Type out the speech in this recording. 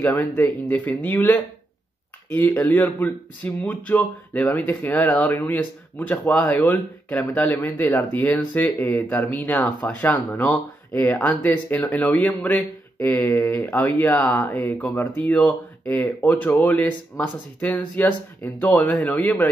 Prácticamente indefendible. Y el Liverpool sin mucho le permite generar a Darwin Núñez muchas jugadas de gol que lamentablemente el artiguense termina fallando, ¿no? Antes, en noviembre, había convertido 8 goles más asistencias en todo el mes de noviembre.